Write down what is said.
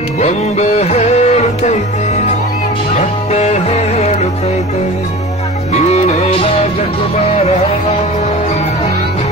ಬೊಂಬೆ ಹೇಳುತ್ತೈತೆ ಮತ್ತೆ ಹೇಳುತ್ತೈತೆ ನೀನೇ ರಾಜಕುಮಾರ.